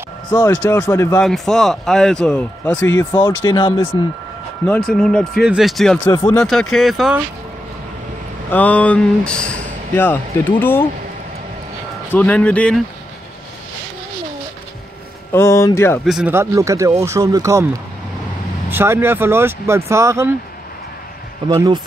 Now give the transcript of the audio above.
So, ich stelle euch mal den Wagen vor. Also, was wir hier vor uns stehen haben, ist ein 1964er 1200er Käfer. Und ja, der Dudo, so nennen wir den. Und ja, ein bisschen Rattenlook hat er auch schon bekommen. Scheinwerfer leuchten beim Fahren, aber nur